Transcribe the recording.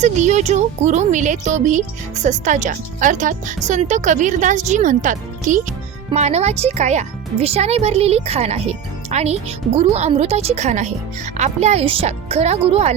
दियो जो गुरु मिले तो भी सस्ता जान. अर्थात संत कबीरदासजी म्हणतात की मानवाची काया विषाने भरलेली खाण आहे आणि गुरु अमृताची खाण आहे. आपल्या आयुष्यात खरा गुरु आला.